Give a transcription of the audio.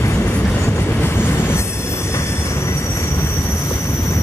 (no speech)